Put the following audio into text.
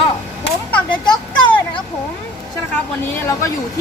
ผมปักเดอะจ็อกเกอร์นะครับผม ใช่แล้วครับวันนี้เราก็อยู่ที่